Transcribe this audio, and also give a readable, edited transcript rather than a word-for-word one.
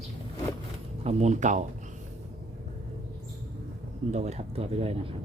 ข้อมูลเก่า โดยทับตัวไปด้วยนะครับ